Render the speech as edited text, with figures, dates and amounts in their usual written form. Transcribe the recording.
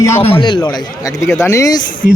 কপালের লড়াই, একদিকে দানিশ।